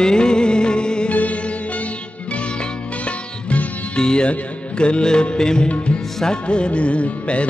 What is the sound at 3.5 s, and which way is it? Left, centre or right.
Music, left.